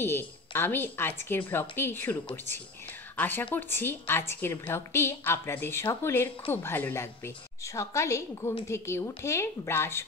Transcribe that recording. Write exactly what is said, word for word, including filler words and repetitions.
আমি আজকের ভ্লগটি শুরু করছি। আশা করছি আজকের ভ্লগটি আপনাদের সকলের খুব ভালো লাগবে। সকালে ঘুম থেকে উঠে ব্রাশ।